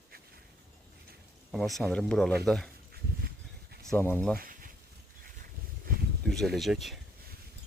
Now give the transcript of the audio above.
Ama sanırım buralarda zamanla düzelecek.